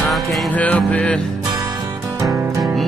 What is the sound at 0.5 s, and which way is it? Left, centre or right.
Music, left.